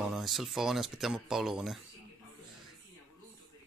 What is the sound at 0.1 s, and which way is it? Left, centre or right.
Speech, centre.